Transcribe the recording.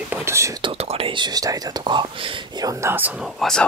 ポイントシュートとか練習したりだとか、いろんなその技。